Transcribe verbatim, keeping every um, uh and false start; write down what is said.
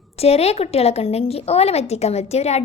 ചെറിയ കുട്ടികളൊക്കെ ഉണ്ടെങ്കിൽ ഓലെ പറ്റിക്കാൻ പറ്റിയ ഒരു.